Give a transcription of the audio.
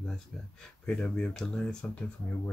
Bless God. Pray that I'll be able to learn something from your word.